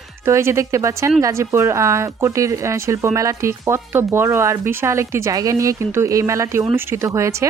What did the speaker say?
তো এই যে দেখতে পাচ্ছেন গাজীপুর কুটির শিল্প মেলাটি কত বড় আর বিশাল একটি জায়গা নিয়ে কিন্তু এই মেলাটি অনুষ্ঠিত হয়েছে।